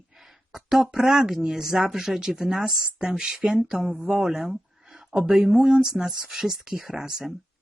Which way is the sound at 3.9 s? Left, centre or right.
Right.